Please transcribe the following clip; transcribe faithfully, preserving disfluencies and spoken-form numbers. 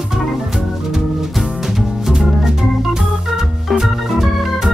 (no speech)